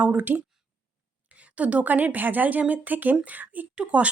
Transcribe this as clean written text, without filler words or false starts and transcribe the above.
পাউরুটি। তো দোকানের ভেজাল জ্যামের থেকে একটু কষ্ট।